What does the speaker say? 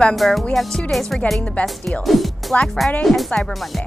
November, we have 2 days for getting the best deals, Black Friday and Cyber Monday.